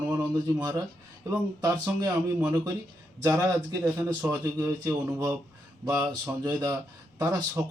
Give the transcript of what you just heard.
প্রণবানন্দজি মহারাজ। এবং তার সঙ্গে আমি মনে করি যারা আজকের এখানে সহযোগী হয়েছে, অনুভব বা সঞ্জয় দা, তারা।